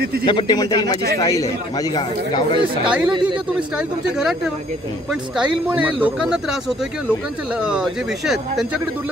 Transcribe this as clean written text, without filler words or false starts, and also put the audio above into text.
नाही, पण ते म्हणतात की माझी स्टाईल आहे, माझी गावरान स्टाईल. स्टाईल आहे, ठीक आहे, तुम्ही स्टाईल तुमच्या घरात ठेवा, पण स्टाईलमुळे लोकांना त्रास होतोय किंवा लोकांचे जे विषय आहेत त्यांच्याकडे दुर्लक्ष.